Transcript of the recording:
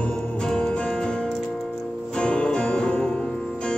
(no speech)